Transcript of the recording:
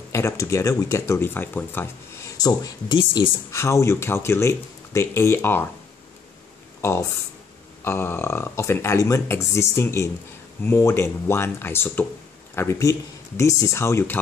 Add up together, we get 35.5. So this is how you calculate the AR of an element existing in more than one isotope. I repeat, this is how you calculate.